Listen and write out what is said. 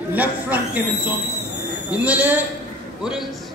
Left front came and saw me. ഇന്നലെ ഒരു